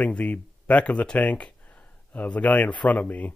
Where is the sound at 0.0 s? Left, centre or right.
Centre.